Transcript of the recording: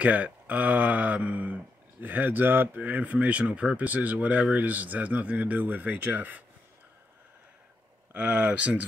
Cat. Heads up, informational purposes or whatever. This has nothing to do with HF. Since